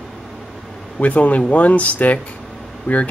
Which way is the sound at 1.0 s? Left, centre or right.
Left.